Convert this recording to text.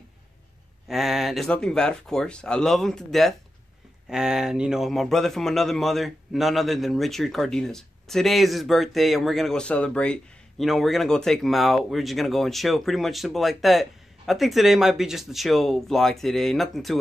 And it's nothing bad, of course. I love him to death. And, you know, my brother from another mother, none other than Richard Cardenas. Today is his birthday, and we're going to go celebrate. You know, we're going to go take him out. We're just going to go and chill. Pretty much simple like that. I think today might be just a chill vlog today. Nothing too